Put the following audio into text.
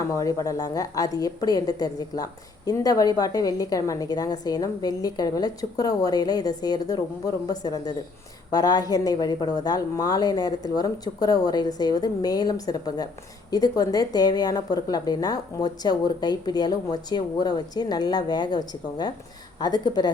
நம்ம வழிபடலாங்க. அது எப்படி என்று தெரிஞ்சுக்கலாம். இந்த வழிபாட்டை வெள்ளிக்கிழமை அன்றைக்கி தாங்க செய்யணும். வெள்ளிக்கிழமையில் சுக்கிர ஓரையில் இதை செய்கிறது ரொம்ப ரொம்ப சிறந்தது. வராகி அன்னை வழிபடுவதால் மாலை நேரத்தில் வரும் சுக்கிர ஓரையில் செய்வது மேலும் சிறப்புங்க. இதுக்கு வந்து தேவையான பொருட்கள் அப்படின்னா மொச்சை ஒரு கைப்பிடி அளவு மொச்சையை ஊற வச்சு நல்லா வேக வச்சுக்கோங்க. அதுக்கு பிறகு.